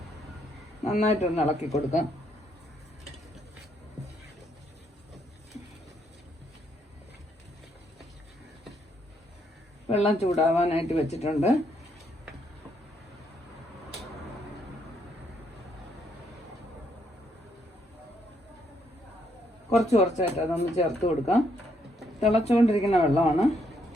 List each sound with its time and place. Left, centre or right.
0.9 s speech: left
9.9 s speech: left
19.7 s speech: left